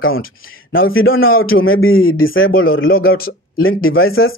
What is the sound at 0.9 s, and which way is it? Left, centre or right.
Speech, left.